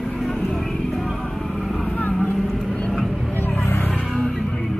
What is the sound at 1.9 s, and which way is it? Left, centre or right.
Vehicle, left.